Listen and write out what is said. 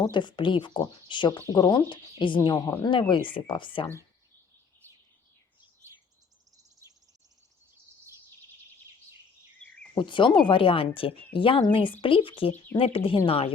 В плівку, щоб ґрунт із нього не висипався. У цьому варіанті я низ плівки не підгинаю.